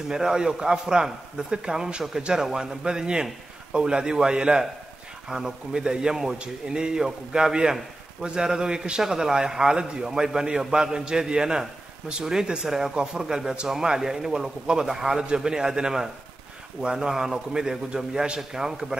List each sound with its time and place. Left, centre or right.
0.1 s a man's voice: centre